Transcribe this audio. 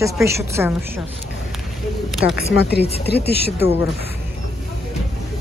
Сейчас поищу цену, сейчас. Так, смотрите, 3000 долларов.